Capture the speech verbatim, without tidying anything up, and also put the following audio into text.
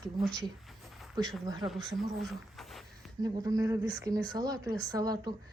Вночі пише два градуси морозу. Не буду ні редиски, ні салату. Я з салату.